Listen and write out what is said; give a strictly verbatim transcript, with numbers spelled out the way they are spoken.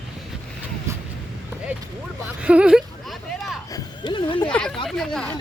వెళ్ళు, వెళ్ళు.